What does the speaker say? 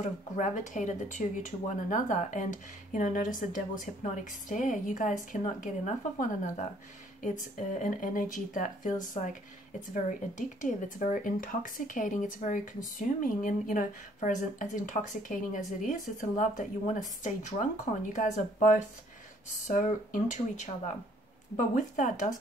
Of gravitated the two of you to one another. And, you know, notice the devil's hypnotic stare. You guys cannot get enough of one another. It's an energy that feels like it's very addictive, it's very intoxicating, it's very consuming. And, you know, for as intoxicating as it is, it's a love that you want to stay drunk on. You guys are both so into each other. But with that does